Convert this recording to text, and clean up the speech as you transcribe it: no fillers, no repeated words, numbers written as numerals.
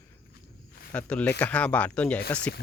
ถ้าต้นเล็กก็ 5 บาท ต้นใหญ่ก็ 10